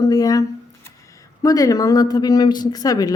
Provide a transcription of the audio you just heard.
Diye. Modelimi anlatabilmem için kısa bir